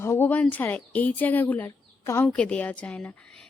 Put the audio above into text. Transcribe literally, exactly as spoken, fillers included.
ভগবান ছাড়া এই জায়গাগুলো আর কাউকে দেওয়া যায় না।